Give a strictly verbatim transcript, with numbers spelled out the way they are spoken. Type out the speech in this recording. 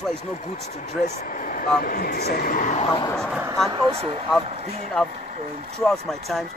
Why it's not good to dress um, indecently on campus. And also, I've been I've, um, throughout my times.